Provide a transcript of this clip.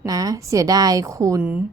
นะ เสียดายคุณ